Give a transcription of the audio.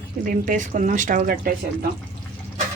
దింపేసుకుందాం, stove కట్టేసేద్దాం.